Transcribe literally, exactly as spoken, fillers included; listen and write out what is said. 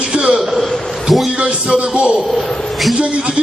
동의가 있어야 되고 비정규직이.